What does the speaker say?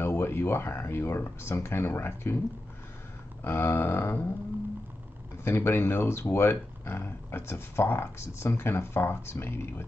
Know what you are. Are you some kind of raccoon? If anybody knows what, it's a fox. It's some kind of fox maybe.